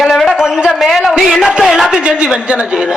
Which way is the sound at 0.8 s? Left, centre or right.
Centre.